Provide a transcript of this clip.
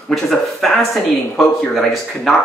Which is a fascinating quote here that I just could not